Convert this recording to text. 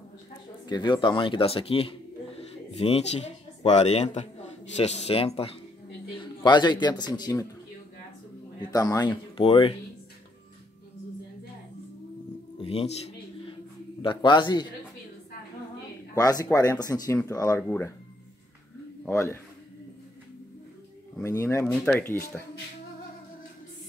Quer ver o tamanho que dá isso aqui? 20, 40, 60, quase 80 centímetros de tamanho por 20. Dá quase 40 centímetros a largura. Olha, o menino é muito artista.